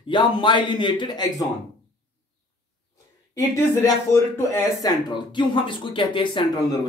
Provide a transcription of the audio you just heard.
या myelinated axon. It is referred to as central. क्यों हम इसको कहते हैं सेंट्रल नर्वस?